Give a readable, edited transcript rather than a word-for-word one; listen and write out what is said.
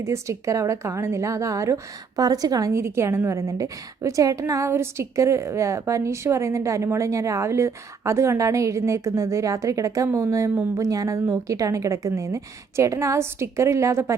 എഴുതിയ സ്റ്റിക്കർ അവിടെ കാണുന്നില്ല, അത് ആരോ പറിച്ച് കളഞ്ഞിരിക്കുകയാണെന്ന് പറയുന്നുണ്ട്. അപ്പോൾ ചേട്ടൻ ആ ഒരു സ്റ്റിക്കർ, അനീഷ് പറയുന്നുണ്ട്, അനുമോളെ ഞാൻ രാവിലെ അത് കണ്ടാണ് എഴുന്നേൽക്കുന്നത്, രാത്രി കിടക്കാൻ പോകുന്നതിന് മുമ്പ് ഞാനത് നോക്കിയിട്ടാണ് കിടക്കുന്നതെന്ന്. ചേട്ടൻ ആ സ്റ്റിക്കർ ഇല്ലാതെ